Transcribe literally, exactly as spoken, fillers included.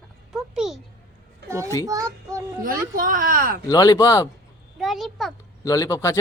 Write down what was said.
Poppy. Poppy? Lollipop. Lollipop. Lollipop. Lollipop খাচ্ছ?